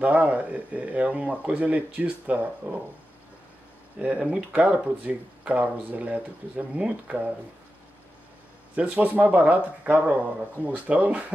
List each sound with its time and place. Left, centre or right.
0.0 s speech: centre
4.2 s speech: centre
8.7 s speech: centre